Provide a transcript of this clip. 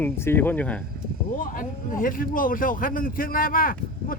สี่คนอยู่ห่า โอ้ อันเห็นสิบล้อมื้อเช้าคันหนึ่งเชียงรายมา มา